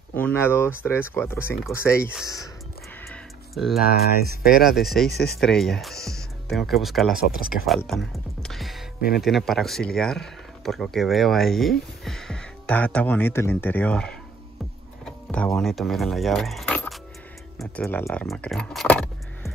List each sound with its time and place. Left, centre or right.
0.1 s speech: centre
3.1 s music: centre
3.8 s speech: left
4.6 s speech: centre
8.4 s music: centre
9.1 s speech: centre